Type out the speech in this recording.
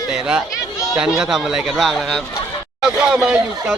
แต่ละชั้นเขาทำอะไรกันบ้างนะครับ แล้วก็มาอยู่กับ